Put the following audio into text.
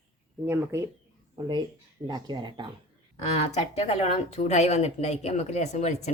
ഇനി നമുക്ക് കൊണ്ടുപോയി ഉണ്ടാക്കി വരാം കേട്ടോ. ആ ചട്ടിയൊക്കെ നല്ലോണം ചൂടായി വന്നിട്ടുണ്ടായിരിക്കും. നമുക്ക് രസം വെളിച്ചെണ്ണ.